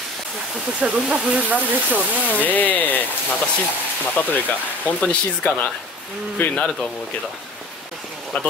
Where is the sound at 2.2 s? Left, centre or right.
Left.